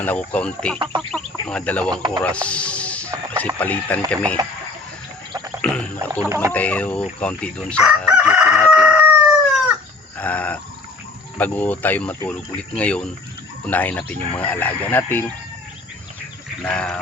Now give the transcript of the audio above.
Ako kaunti, mga 2 oras kasi palitan kami. Nakatulog man tayo kaunti doon sa duty natin. Bago tayo matulog ulit ngayon, unahin natin yung mga alaga natin na.